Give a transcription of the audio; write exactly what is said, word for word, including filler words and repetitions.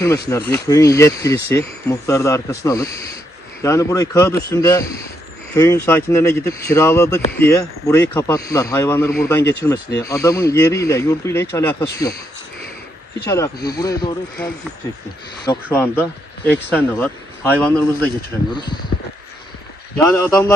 Geçirmesinler diye köyün yetkilisi muhtarı da arkasına alıp yani burayı kağıt üstünde köyün sakinlerine gidip kiraladık diye burayı kapattılar. Hayvanları buradan geçirmesin diye. Adamın yeriyle yurduyla hiç alakası yok. Hiç alakası yok. Buraya doğru tel çekti. Yok şu anda eksen de var. Hayvanlarımızı da geçiremiyoruz. Yani adamlar